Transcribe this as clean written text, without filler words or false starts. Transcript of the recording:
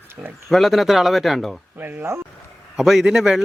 വെള്ളത്തിന് എത്ര അളവേറ്റാണ്ടോ? വെള്ളം. അപ്പോൾ ഇതിന് വെള്ളം.